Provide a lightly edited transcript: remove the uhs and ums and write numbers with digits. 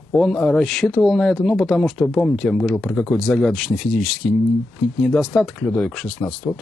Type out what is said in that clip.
Он рассчитывал на это, ну, потому что, помните, я вам говорил про какой-то загадочный физический недостаток Людовика XVI. Вот.